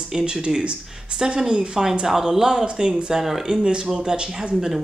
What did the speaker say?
Introduced. Stephanie finds out a lot of things that are in this world that she hasn't been